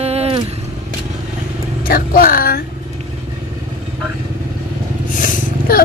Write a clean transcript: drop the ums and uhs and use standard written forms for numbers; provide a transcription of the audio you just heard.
Chắc quá.